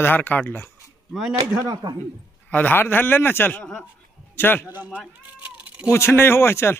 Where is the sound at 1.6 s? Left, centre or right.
Right.